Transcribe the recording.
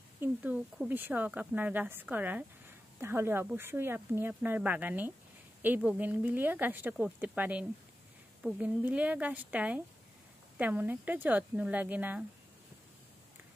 কিন্তু খুবই শখ আপনার গাছ করার, তাহলে অবশ্যই আপনি আপনার বাগানে এই বোগেনভিলিয়া গাছটা করতে পারেন। বোগেনভিলিয়া গাছটায় তেমন একটা যত্ন লাগে না।